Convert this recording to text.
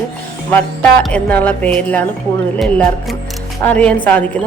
വട്ട എന്നുള്ള പേരിലാണ് കൂടുതൽ എല്ലാവർക്കും അറിയാൻ സാധിക്കുന്നത്.